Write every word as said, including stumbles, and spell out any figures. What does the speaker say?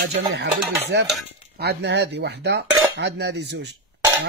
حاجة مليحة بالبزاف. عندنا هذه واحدة، عندنا هذه زوج.